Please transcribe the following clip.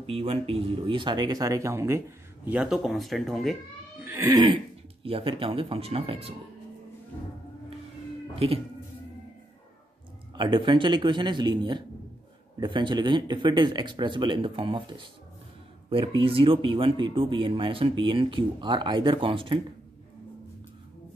P1, P0, ये सारे के सारे क्या होंगे, या तो कांस्टेंट होंगे या फिर क्या होंगे, function of x होंगे। ठीक है। A differential equation is linear differential equation if it is expressible in the form of this, where P0, P1, P2, Pn minus 1, Pn, Q are either constant।